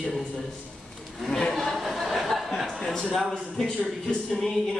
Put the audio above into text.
And he says. And so that was the picture, because to me, you know,